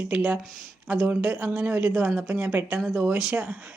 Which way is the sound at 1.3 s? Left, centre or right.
Right.